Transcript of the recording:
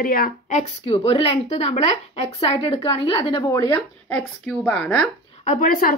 X cube. ഒരു length നമ്മൾ X ആയിട്ട് എടുക്കുകയാണെങ്കിൽ അതിന്റെ volume X cube ആണ്. അതുപോലെ.